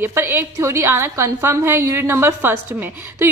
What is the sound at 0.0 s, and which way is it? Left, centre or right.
A woman's voice, right.